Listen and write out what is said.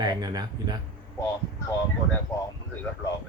งอะนะพี่นะ ฟอร์มโมเดลฟอร์มหนังสือรับรอง